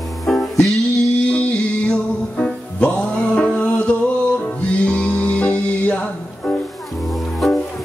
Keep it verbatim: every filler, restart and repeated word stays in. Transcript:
Io vado via.